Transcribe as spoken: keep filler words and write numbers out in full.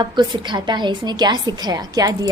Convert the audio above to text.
आपको सिखाता है, इसने क्या सिखाया, क्या दिया।